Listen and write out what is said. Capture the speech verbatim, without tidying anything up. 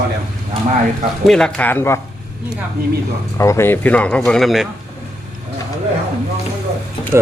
มามาอยู่ครับ มีหลักฐานบ่ นี่ครับ มีมีตัว เอาให้พี่น้องเขาเบิ่งนำเนี่ย เอาเลยเอาน้องมาเลย